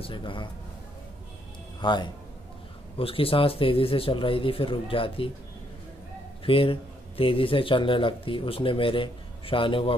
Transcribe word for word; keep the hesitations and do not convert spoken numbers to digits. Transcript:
से कहा, हाय। उसकी सांस तेज़ी से चल रही थी, फिर रुक जाती, फिर तेज़ी से चलने लगती। उसने मेरे शाने को।